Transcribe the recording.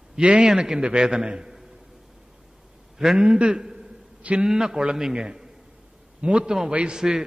ஏன் எனக்கு இந்த வேதனை? ரெண்டு சின்ன குழந்தைங்க, மூத்தவன் வயசு.